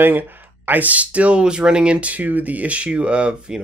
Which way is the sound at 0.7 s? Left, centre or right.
Right.